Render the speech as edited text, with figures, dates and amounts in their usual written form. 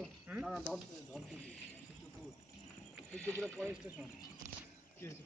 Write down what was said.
না না, সূর্যপুরের পরের স্টেশন।